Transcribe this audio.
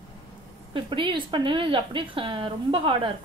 இப்போ இப்படியே யூஸ் பண்ணி இது அப்படியே ரொம்ப ஹார்டாக இருக்கும்.